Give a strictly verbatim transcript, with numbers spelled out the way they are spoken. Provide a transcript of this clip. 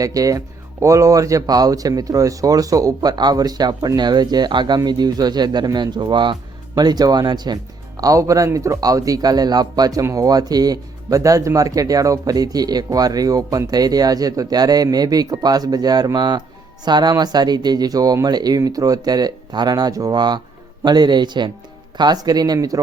કે all over જે ભાવ છે મિત્રો, એ સોળસો ઉપર આ વર્ષે આપણને હવે જે આગામી દિવસો છે દરમિયાન જોવા મળી જવાના છે. આ ઉપરાંત મિત્રો, આવતીકાલે લાભ પાંચમ હોવાથી બધા જ માર્કેટ યાર્ડો ફરીથી એકવાર રીઓપન થઈ રહ્યા છે, તો ત્યારે મે બી કપાસ બજારમાં સારામાં સારી તેજી જોવા મળે એવી મિત્રો અત્યારે ધારણા જોવા મળી રહી છે. ખાસ કરીને મિત્રો.